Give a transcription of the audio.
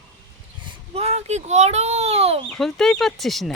বাহ কি গরম, খুলতেই পারছিস না।